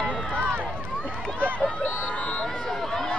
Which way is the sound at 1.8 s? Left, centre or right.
Left.